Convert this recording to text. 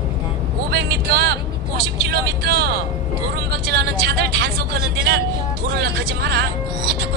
500m 앞 50km 도름박질하는 차들 단속하는 데는 도를 낙하지 마라. 꼬딱꼬딱.